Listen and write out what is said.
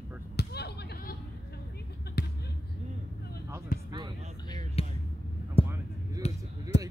First one. Oh my god. I was gonna steal it. How's marriage life? I wanted to. We do.